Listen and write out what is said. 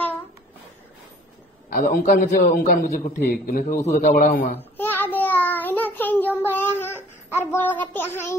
ᱟᱫᱚ ᱚᱱᱠᱟᱱ ᱜᱮᱪᱚ ᱠᱚ ᱴᱷᱤᱠ, ᱤᱱᱟᱹ ᱠᱚ ᱩᱛᱩ ᱫᱟᱠᱟ ᱵᱟᱲᱟ ᱟᱢᱟ᱾ ᱦᱮᱸ, ᱟᱫᱚ ᱤᱱᱟᱹ ᱠᱷᱟᱱ ᱤᱧ ᱡᱚᱢ ᱵᱟᱲᱟᱭᱟ ᱦᱟᱸᱜ, ᱟᱨ ᱵᱚᱞ ᱜᱟᱛᱮᱜ ᱦᱟᱸᱜ ᱤᱧ।